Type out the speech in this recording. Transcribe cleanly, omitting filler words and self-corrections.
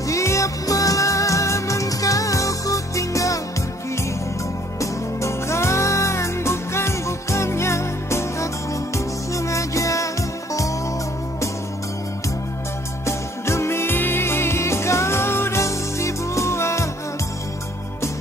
Tiap malam engkau ku tinggal pergi. Bukan, bukan, bukannya aku sengaja. Demi kau dan si buah hati.